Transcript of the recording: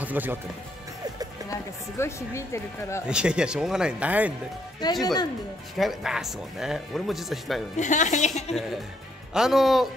恥ずかしがってる。なんかすごい響いてるから。いやいや、しょうがない。ないんだよ。控えめなんで。控えめ。ああ、そうね。俺も実は控えめ。